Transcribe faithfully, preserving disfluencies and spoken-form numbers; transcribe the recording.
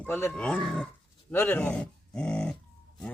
నోరు.